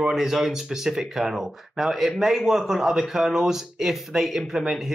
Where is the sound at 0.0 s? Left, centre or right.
Centre.